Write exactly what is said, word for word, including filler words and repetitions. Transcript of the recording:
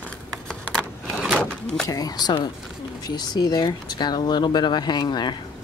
Okay, so if you see there, it's got a little bit of a hang there.